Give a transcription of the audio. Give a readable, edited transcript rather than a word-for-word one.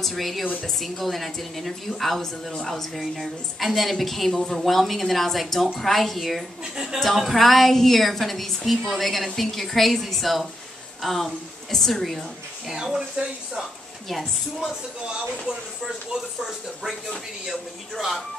To radio with a single and I did an interview, I was very nervous. And then it became overwhelming, and then I was like, don't cry here. Don't cry here in front of these people. They're gonna think you're crazy. So it's surreal. Yeah. I want to tell you something. Yes. 2 months ago, I was one of the first, or the first to break your video when you dropped.